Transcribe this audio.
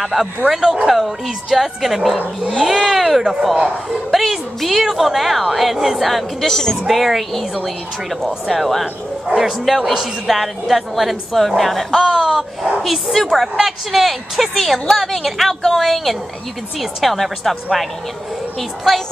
A brindle coat. He's just going to be beautiful. But he's beautiful now, and his condition is very easily treatable. So there's no issues with that. It doesn't let him slow him down at all. He's super affectionate and kissy and loving and outgoing, and you can see his tail never stops wagging. And he's playful.